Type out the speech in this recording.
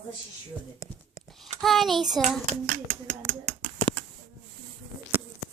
Şişiyor dedi. Her neyse.